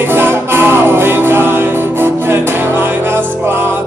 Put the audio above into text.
Tak málo jim daj, že nemaj na sklad.